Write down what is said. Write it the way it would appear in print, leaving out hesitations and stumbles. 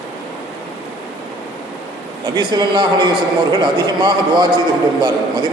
நபி ஸல்லல்லாஹு அலைஹி வஸல்லம் அவர்கள் அதிகமாக துஆ செய்து கொண்டிருந்தார்கள்.